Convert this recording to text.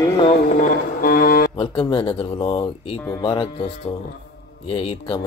Welcome another vlog. Eid मुबारक दोस्तों। ये ईद का।